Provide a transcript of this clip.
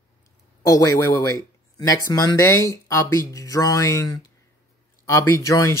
Oh, wait, wait, wait, wait. Next Monday, I'll be drawing